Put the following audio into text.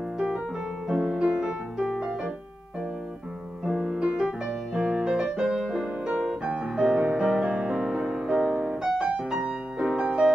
(no speech)